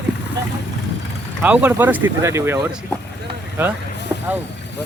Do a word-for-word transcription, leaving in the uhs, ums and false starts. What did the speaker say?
अवघड परिस्थिती झाली हो यावर्षी. हा. हो.